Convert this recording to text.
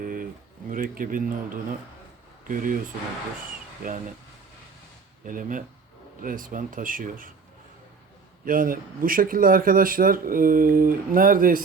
Mürekkebinin olduğunu görüyorsunuzdur. Yani eleme resmen taşıyor. Yani bu şekilde arkadaşlar, neredeyse.